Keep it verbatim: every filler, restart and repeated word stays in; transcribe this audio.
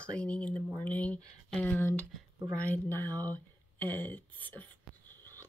Cleaning in the morning, and right now it's.